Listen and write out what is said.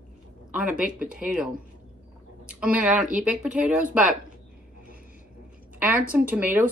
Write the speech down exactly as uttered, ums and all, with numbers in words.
On a baked potato. I mean, I don't eat baked potatoes, but add some tomato